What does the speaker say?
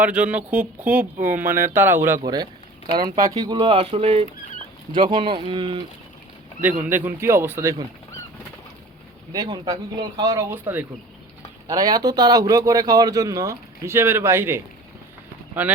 জন্য খুব খুব মানে তাড়াহুড়া করে, কারণ পাখিগুলো আসলে যখন দেখুন দেখুন কি অবস্থা, দেখুন দেখুন পাখিগুলোর খাওয়ার অবস্থা দেখুন। তারা এত তাড়াহুড়ো করে খাওয়ার জন্য হিসেবের বাইরে, মানে।